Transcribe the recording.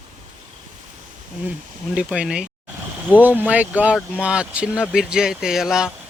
ఉండిపోయినాయి. Oh my God, మా చిన్న bridge అయితే ఎలా.